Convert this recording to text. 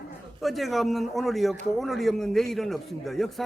어제가 없는 오늘이 없고 오늘이 없는 내일은 없습니다. 역사.